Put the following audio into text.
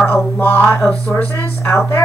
A lot of sources out there.